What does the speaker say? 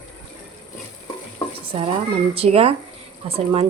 చూసారా, మంచిగా అసలు.